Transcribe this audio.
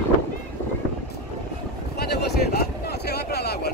Cadê você lá? Não, você vai pra lá agora.